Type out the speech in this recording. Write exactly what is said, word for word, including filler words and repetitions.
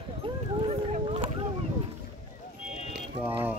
Wow.